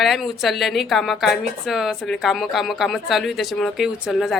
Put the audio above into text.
आम्ही उचलल्या नाही, कामाकामीच सगळे कामं कामं कामच चालू आहे, त्याच्यामुळं काही उचलणं झालं.